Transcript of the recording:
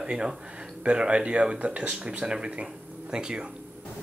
better idea with the test clips and everything. Thank you.